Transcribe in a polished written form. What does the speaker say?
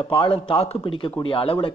பாலம் தாக்கு பிடிக்கக்கூடிய அளவுல.